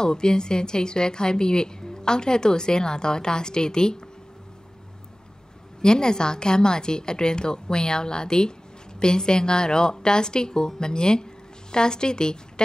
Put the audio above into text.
ကိုပြင်ဆင်ချိတ်ဆွဲခိုင်းပြီး၍အောက်ထပ်သို့ဆင်းလာသောတာစတီသည်မျက်နှာစာခမ်းမကြီးအတွင်းသို့ဝင်ရောက်လာသည်။ဘင်စင်ကတော့တာစတီကိုမမြင်။တာစတီသည်။